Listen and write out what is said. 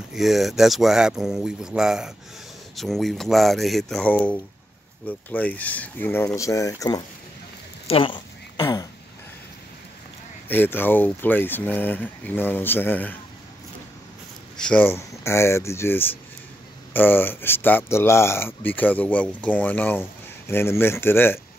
Yeah, that's what happened when we was live. So when we was live, they hit the whole little place. You know what I'm saying? Come on. Come on. They hit the whole place, man. You know what I'm saying? So I had to just stop the live because of what was going on. And in the midst of that,